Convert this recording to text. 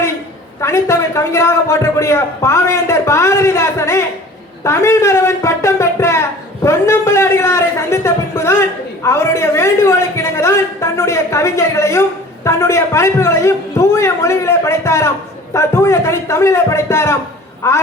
தனித்தமிழ் கவிஞராக போற்றக்கூடிய பாவேந்தர் பாரதிதாசனே தமிழ் மறவன் பட்டம் பெற்ற பொன்னம்பல அடிகளாரை சந்தித்த பின்புதான் அவருடைய வேண்டுகோளுக்கு இணங்கதான் தன்னுடைய கவிஞர்களையும் தன்னுடைய படைப்புகளையும் தூய மொழியிலே படைத்தாராம், தூய தனி தமிழிலே படைத்தாராம்.